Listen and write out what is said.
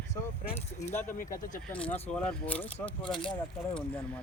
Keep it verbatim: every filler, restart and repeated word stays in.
So friends, ఇందాక మీకు అయితే చెప్పాను కదా solar bore. So చూడండి, అది అక్కడే ఉంది అనమాట.